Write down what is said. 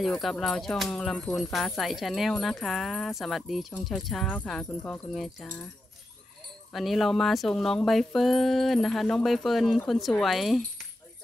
อยู่กับเราช่องลำพูนฟ้าใส Channel นะคะ สวัสดีช่วงเช้าๆค่ะ คุณพ่อคุณแม่จ้า วันนี้เรามาส่งน้องใบเฟิร์นนะคะ น้องใบเฟิร์นคนสวย